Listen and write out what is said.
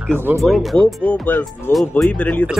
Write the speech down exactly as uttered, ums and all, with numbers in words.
वो वो वो बस वो वही मेरे लिए।